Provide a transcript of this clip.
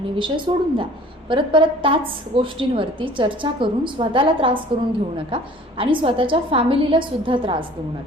आणि विषय सोडून द्या. परत परत त्याच गोष्टींवरती चर्चा करून स्वतःला त्रास करून घेऊ नका आणि स्वतःच्या फॅमिलीला सुद्धा त्रास देऊ नका.